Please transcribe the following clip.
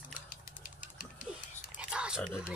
Ada.